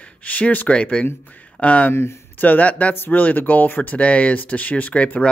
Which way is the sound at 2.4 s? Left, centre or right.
Left.